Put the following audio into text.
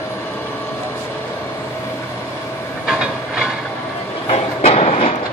(no speech)